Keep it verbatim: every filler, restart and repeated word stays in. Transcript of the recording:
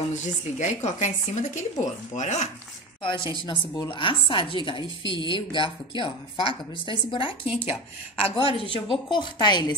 Vamos desligar e colocar em cima daquele bolo. Bora lá! Ó, gente, nosso bolo assadinho, ó. Enfiei o garfo aqui, ó, a faca, por isso tá esse buraquinho aqui, ó. Agora, gente, eu vou cortar ele.